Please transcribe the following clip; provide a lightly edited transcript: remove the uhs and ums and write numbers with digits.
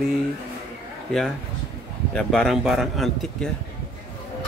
Ya, barang-barang antik ya.